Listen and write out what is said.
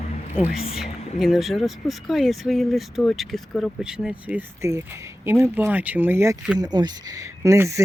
Ось він уже розпускає свої листочки, скоро почне цвісти. І ми бачимо, як він ось.